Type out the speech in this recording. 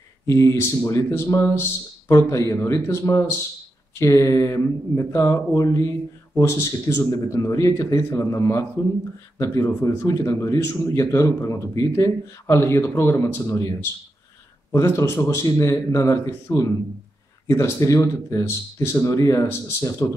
Οι συμπολίτες μας, πρώτα οι ενορίτες μας και μετά όλοι όσοι σχετίζονται με την ενορία και θα ήθελαν να μάθουν, να πληροφορηθούν και να γνωρίσουν για το έργο που πραγματοποιείται, αλλά και για το πρόγραμμα της ενορίας. Ο δεύτερος στόχος είναι να αναρτηθούν οι δραστηριότητες της ενορίας σε αυτό το